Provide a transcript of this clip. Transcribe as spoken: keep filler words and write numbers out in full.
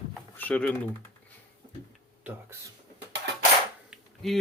В ширину. Так. І